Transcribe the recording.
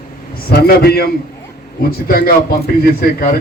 సన్న బియ్యం ఉచితంగా పంపిణీ చేసే కార్యక్రమం.